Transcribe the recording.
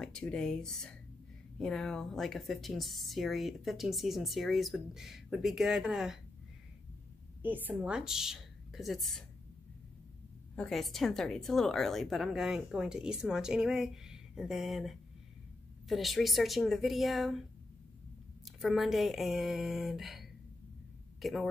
Like 2 days, you know, like a 15 season series would be good. I'm gonna eat some lunch because it's okay, it's 10:30. It's a little early, but I'm going to eat some lunch anyway, and then finish researching the video for Monday and get my work.